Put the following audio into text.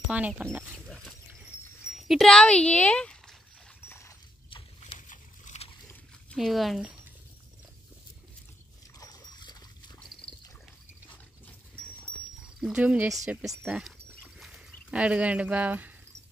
పోనీయకుండా ఇటు రావయ్యి. ఇదిగోండి, జూమ్ చేసి చూపిస్తా, అడగండి బావ.